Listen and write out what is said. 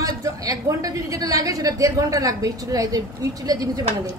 1 ঘন্টা যদি যেটা লাগে সেটা 1.5 ঘন্টা লাগবে স্টিলের জিনিসে বানালে।